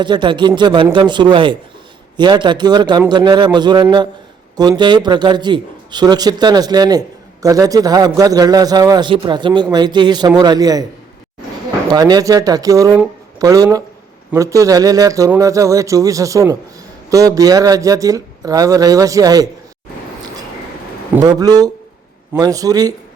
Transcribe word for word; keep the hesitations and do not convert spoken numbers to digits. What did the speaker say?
टाकींचे बांधकाम सुरू आहे. या टाकीवर काम करणाऱ्या मजुरांना कोणत्याही प्रकारची सुरक्षितता नसल्याने कदाचित हा अपघात घडला असावा, अशी प्राथमिक माहितीही समोर आली आहे. पाण्याच्या टाकीवरून पडून मृत्यू झालेल्या तरुणाचा वय चोवीस असून तो बिहार राज्यातील रा रहिवासी आहे. बबलू मंसुरी.